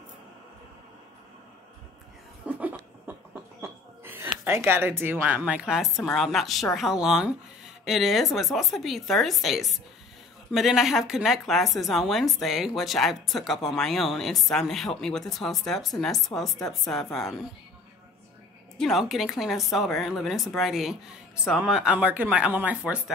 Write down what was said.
I gotta do my class tomorrow. I'm not sure how long it is. It was supposed to be Thursdays. But then I have Connect classes on Wednesday, which I took up on my own. It's to help me with the 12 steps, and that's 12 steps of, you know, getting clean and sober and living in sobriety. So I'm on my fourth step.